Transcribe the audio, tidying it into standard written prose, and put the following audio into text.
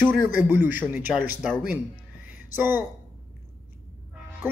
Theory of Evolution ni Charles Darwin. So, kung